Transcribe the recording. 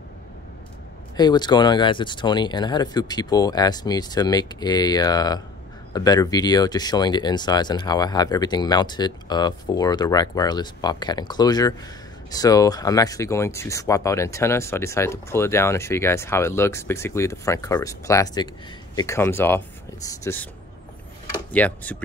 Hey, what's going on, guys? It's Tony, and I had a few people ask me to make a better video just showing the insides and how I have everything mounted for the RAKwireless Bobcat enclosure. So I'm actually going to swap out antennas, so I decided to pull it down and show you guys how it looks. Basically, the front cover is plastic. It comes off. It's just, yeah, super.